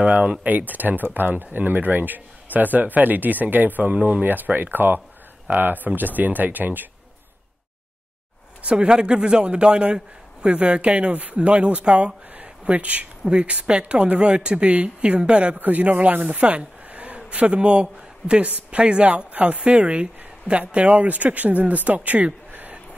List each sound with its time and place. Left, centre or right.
0.0 s speech: right
8.6 s a man's voice: right
15.6 s speech: right